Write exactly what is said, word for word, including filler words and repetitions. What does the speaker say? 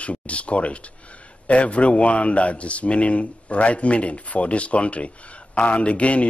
Should be discouraged. Everyone that is meaning right meaning for this country. And again,